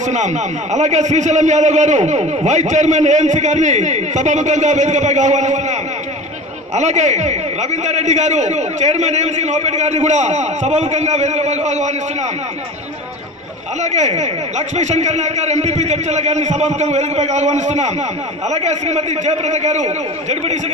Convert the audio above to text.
ఆహ్వానిస్తున్నాం. అలాగే శ్రీశైలం యాదవ్ గారు vice chairman AMC గారిని సభాముఖంగా వేదికపైకి ఆహ్వానిస్తున్నాం. అలాగే రవీందర్ రెడ్డి గారు చైర్మన్ ఏఎంసీ నోపేట గారిని కూడా సభాముఖంగా వేదికపైకి ఆహ్వానిస్తున్నాం. అలాగే లక్ష్మీ శంకర్ నాయక్ గారు ఎంపీపీ జడ్చర్ల గారిని సభాముఖంగా వేదికపైకి ఆహ్వానిస్తున్నాం. అలాగే శ్రీమతి జయప్రద గారు జడ్పీటీసీ.